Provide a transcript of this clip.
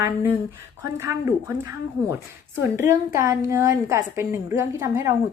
ณนึงค่อนข้างดุค่อนข้างโหด ส่วนเรื่องการเงินก็อาจจะเป็นหนึ่งเรื่องที่ทำให้เราหงุด